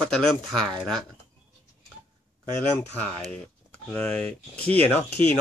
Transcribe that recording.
ก็จะเริ่มถ่ายละ ก็จะเริ่มถ่ายเลยขี้เนาะขี้